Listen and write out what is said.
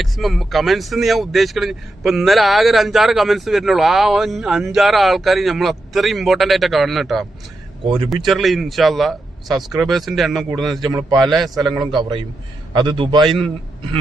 Maximum comments എന്ന് ഞാൻ ഉദ്ദേശിക്കുന്നത്, ഇപ്പൊ ഇന്നലെ ആകെ ഒരു 5-6 കമന്റ്സ് വരുന്നുള്ളൂ. ആ 5-6 ആൾക്കാർ നമ്മൾ അത്രയും ഇമ്പോർട്ടന്റ് ആയിട്ട് കാണണം കേട്ടോ. ഒരു ഫ്യൂച്ചറിൽ ഇൻഷാല്ല സബ്സ്ക്രൈബേഴ്സിന്റെ എണ്ണം കൂടുന്നതനുസരിച്ച് നമ്മൾ പല സ്ഥലങ്ങളും കവർ ചെയ്യും. അത് ദുബായിൽ നിന്ന്.